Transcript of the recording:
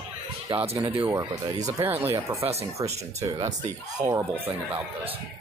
God's going to do work with it. He's apparently a professing Christian, too. That's the horrible thing about this.